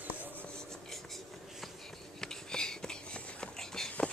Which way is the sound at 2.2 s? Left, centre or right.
Centre.